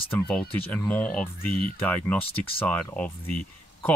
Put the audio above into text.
System voltage and more of the diagnostic side of the car.